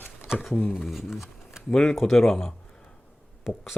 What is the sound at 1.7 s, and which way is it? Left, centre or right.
Speech, centre.